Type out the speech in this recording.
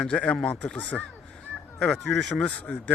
Bence en mantıklısı. Evet, yürüyüşümüz.